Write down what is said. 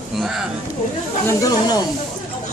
Minum dulu, minum.